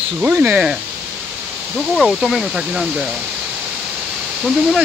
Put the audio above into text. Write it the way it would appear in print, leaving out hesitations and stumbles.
すごいね。どこが乙女の滝なんだよ。とんでもない。